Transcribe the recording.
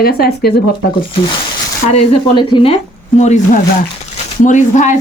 গেছে। আজকে যে ভর্তা করছি, আর এই যে পলিথিনে মরিচ ভাজা, মরিচ ভাই।